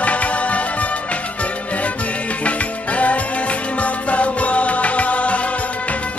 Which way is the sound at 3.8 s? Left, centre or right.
Left.